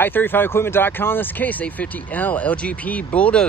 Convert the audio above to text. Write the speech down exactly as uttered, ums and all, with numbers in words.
I thirty-five equipment dot com, this case eight fifty L L G P bulldozer.